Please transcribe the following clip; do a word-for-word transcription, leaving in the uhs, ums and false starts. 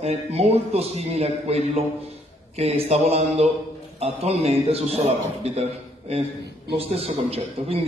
È molto simile a quello che sta volando attualmente su Solar Orbiter, è lo stesso concetto. Quindi